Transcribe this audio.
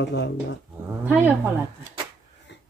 Allah. Tayyor holati.